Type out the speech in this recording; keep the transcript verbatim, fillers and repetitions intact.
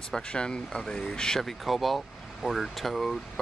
Inspection of a Chevy Cobalt ordered towed.